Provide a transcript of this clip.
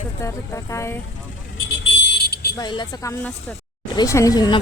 तर तर काय बैलाचं काम नसतं. शनी शिंगणापूर.